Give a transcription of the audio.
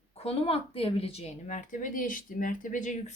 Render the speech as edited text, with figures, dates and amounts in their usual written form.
Konum atlayabileceğini, mertebe değişti, mertebece.